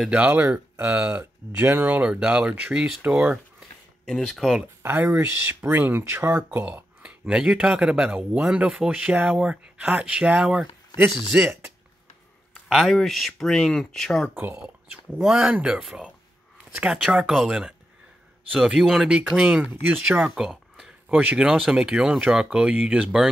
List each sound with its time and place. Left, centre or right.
0.1 s speech: centre
4.2 s speech: centre
4.8 s speech: right
9.1 s speech: right
9.4 s speech: centre
12.6 s speech: centre
15.4 s speech: centre